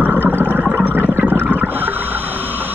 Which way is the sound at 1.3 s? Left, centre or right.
Right.